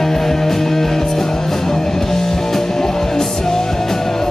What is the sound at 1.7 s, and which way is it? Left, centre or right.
Music, centre.